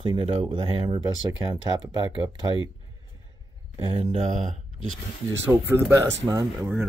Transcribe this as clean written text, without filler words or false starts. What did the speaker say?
Clean it out with a hammer best I can, tap it back up tight, and just hope for the best, man. And we're gonna